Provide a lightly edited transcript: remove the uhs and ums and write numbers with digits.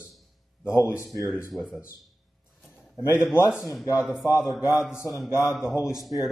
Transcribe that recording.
The Holy Spirit is with us. And may the blessing of God the Father, God the Son, and God the Holy Spirit.